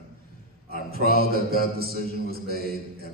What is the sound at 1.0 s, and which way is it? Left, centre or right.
Mantra, left.